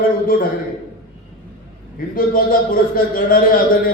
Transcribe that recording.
उद्धव ठाकरे. हिंदुत्वाचा पुरस्कार करणारे आदरणीय.